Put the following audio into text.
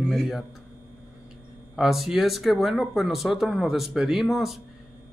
Inmediato. Así es que bueno, pues nosotros nos despedimos.